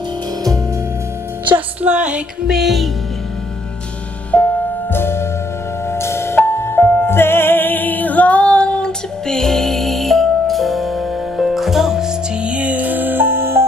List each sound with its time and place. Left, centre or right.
1.5 s music: centre
2.5 s music: centre
4.3 s music: centre
4.9 s music: left; by 13.7 s right